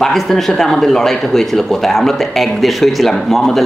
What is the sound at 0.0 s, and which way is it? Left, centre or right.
Speech, centre.